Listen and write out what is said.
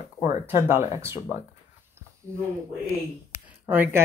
Or a $10 extra buck. No way. All right, guys.